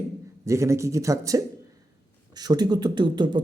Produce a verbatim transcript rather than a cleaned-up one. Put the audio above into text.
যেখানে কি কি থাকছে। সঠিক উত্তরটি উত্তরপত্র।